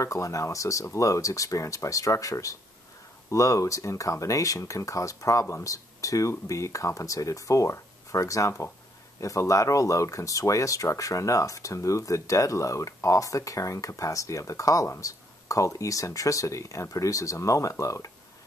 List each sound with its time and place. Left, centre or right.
0.0 s speech: left